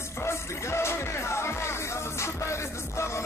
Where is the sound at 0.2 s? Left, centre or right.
Left.